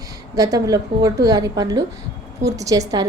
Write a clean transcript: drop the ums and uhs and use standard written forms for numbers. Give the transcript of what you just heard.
గతంలో పోటుగాని పనులు పూర్తి చేస్తారు.